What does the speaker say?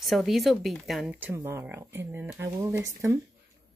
So these will be done tomorrow, and then I will list them.